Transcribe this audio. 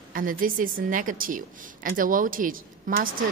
And this is negative, and the voltage must